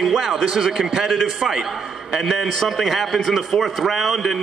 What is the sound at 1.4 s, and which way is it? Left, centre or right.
Speech, centre.